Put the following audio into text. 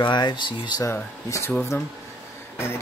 Drives, use these two of them, and they